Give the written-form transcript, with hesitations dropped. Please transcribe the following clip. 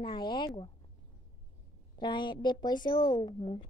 Na égua, pra depois eu montar.